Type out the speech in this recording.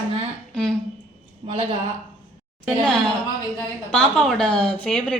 மிளகா. என்ன? பாப்பாவோட ஃபேவரட்.